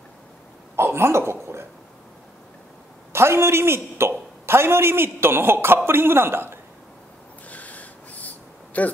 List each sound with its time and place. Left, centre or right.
0.7 s speech: right
3.1 s a woman's voice: right
7.4 s a sound: left